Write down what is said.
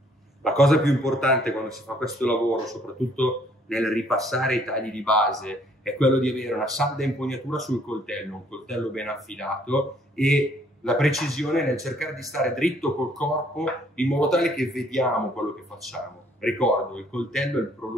La cosa più importante quando si fa questo lavoro, soprattutto nel ripassare i tagli di base, è quello di avere una salda impugnatura sul coltello, un coltello ben affilato e la precisione nel cercare di stare dritto col corpo in modo tale che vediamo quello che facciamo. Ricordo, il coltello è il